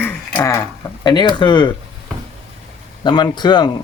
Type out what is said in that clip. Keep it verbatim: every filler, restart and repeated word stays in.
อ่า อันนี้ก็คือ น้ำมันเครื่อง